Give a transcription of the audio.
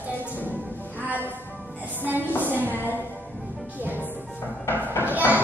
Hát, ezt nem hiszem el. Ki ez? Igen?